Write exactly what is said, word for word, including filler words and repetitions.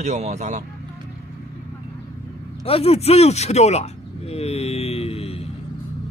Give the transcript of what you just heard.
掉吗？咋了？那肉猪又吃掉了。哎。